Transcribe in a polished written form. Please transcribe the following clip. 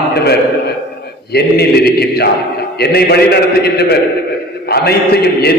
ஆண்டவர் என்னில் இருக்கின்றார், என்னை வழி நடத்துகின்றவர், அனைத்தையும்.